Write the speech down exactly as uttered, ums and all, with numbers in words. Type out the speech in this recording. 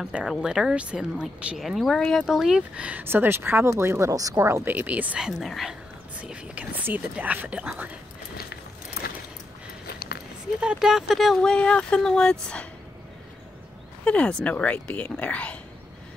Of their litters in like January, I believe. So there's probably little squirrel babies in there. Let's see if you can see the daffodil. See that daffodil way off in the woods? It has no right being there.